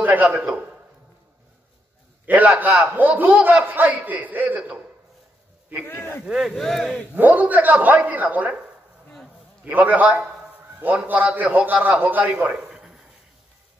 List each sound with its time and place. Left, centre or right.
0.0 s speech: right
2.2 s speech: right
5.9 s speech: left
6.2 s speech: centre
6.5 s speech: centre
7.2 s speech: right
9.7 s speech: right